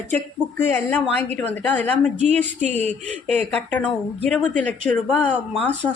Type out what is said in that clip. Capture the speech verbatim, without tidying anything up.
Check book எல்லாம் வாங்கிட்டு வந்துட்டோம். அது இல்லாமல் ஜிஎஸ்டி கட்டணும். இருபது லட்சம் ரூபாய் மாதம்.